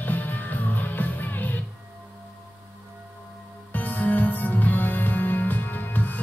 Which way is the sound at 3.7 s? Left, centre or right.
Left.